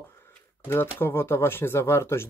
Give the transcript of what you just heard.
Dodatkowo ta właśnie zawartość.